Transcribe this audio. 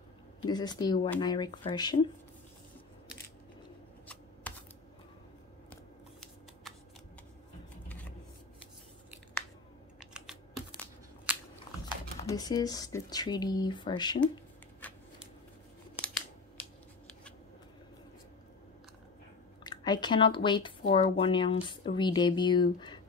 This is the Oneiric version. This is the 3D version. I cannot wait for Wonyoung's re-debut.